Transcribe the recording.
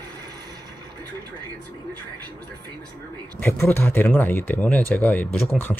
100% 다 되는 건 아니기 때문에 제가 무조건 강추.